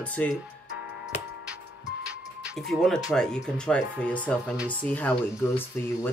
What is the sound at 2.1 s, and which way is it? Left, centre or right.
Music, centre.